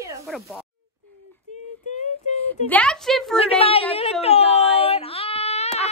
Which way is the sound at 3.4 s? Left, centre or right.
Centre.